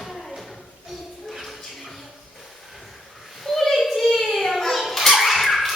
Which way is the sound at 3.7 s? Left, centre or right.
Centre.